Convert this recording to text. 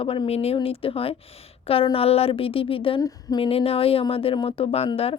আবার মেনেও নিতে হয়, কারণ আল্লাহর বিধিবিধান মেনে নেওয়াই আমাদের মতো বান্দার।